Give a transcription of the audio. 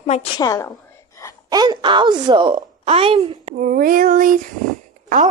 My channel. And also, I'm really.